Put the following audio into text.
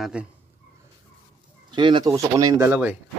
Natin. So yun, natusok ko na yung dalawa eh.